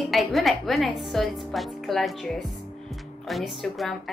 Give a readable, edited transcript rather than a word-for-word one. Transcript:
When I saw this particular dress on Instagram,